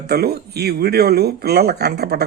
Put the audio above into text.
పెద్దలు ఈ వీడియోలు పిల్లల కంటపడ.